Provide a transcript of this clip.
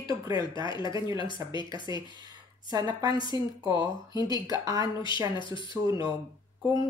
Ito grilled, ha? Ilagay nyo lang sa bake kasi sa napansin ko, hindi gaano siya nasusunog kung